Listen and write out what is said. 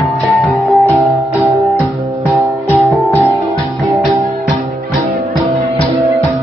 (no speech)